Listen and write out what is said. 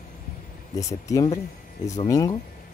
De septiembre, es domingo.